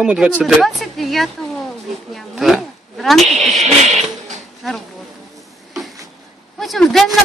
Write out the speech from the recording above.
29 29 липня ми зранку пішли на роботу. Потім вдень.